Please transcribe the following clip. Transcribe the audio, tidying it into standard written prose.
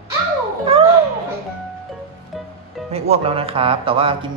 ไม่อ้วกแล้วนะครับ แต่ว่ากิน